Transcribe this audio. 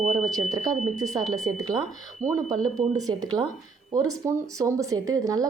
ஊற வச்சு எடுத்துருக்கேன். அது மிக்சி சாரில் சேர்த்துக்கலாம். 3 பல்லு பூண்டு சேர்த்துக்கலாம். 1 ஸ்பூன் சோம்பு சேர்த்து இது நல்லா